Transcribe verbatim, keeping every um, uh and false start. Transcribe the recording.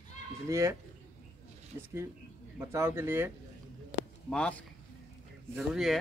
इसलिए इसकी बचाव के लिए मास्क ज़रूरी है।